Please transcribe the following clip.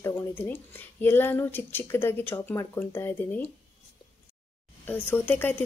ತೊಗೊಂಡಿದ್ದೀನಿ. ಎಲ್ಲನೂ ಚಿಕ್ಕ ಚಿಕ್ಕದಾಗಿ ಚಾಪ್ ಮಾಡ್ಕೊತಾ ಇದ್ದೀನಿ. ಸೌತೆಕಾಯಿ.